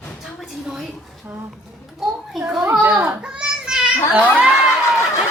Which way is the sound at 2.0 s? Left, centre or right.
Centre.